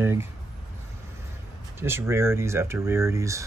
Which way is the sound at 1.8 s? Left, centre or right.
Centre.